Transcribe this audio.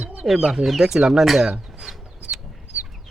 এই বাপরে, দেখছিলাম না।